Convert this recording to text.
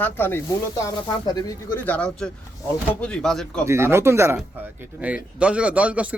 থানথানি মূলত আমরা থানথানি বিক্রি করি যারা হচ্ছে অল্প পুঁজি, বাজেট কম, জি জি, নতুন যারা। হ্যাঁ, কেটে এই 10 গজ।